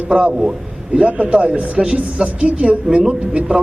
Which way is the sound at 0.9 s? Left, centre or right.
Right.